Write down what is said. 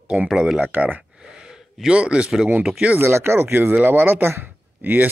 Compra de la cara. Yo les pregunto, ¿quieres de la cara o quieres de la barata? Y